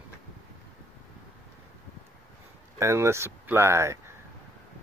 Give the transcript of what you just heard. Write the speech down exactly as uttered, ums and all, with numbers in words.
Endless supply.